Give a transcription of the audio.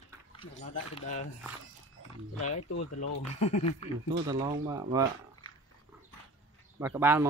មកដាក់ទៅដើរដើរឲ្យទួលដលង ទួលដលងបាទក្បាល។